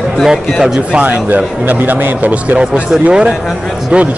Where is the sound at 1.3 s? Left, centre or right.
Right.